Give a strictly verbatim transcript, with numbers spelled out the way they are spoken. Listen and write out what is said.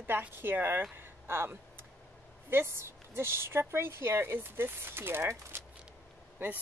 Back here, um, this, this strip right here is this here. This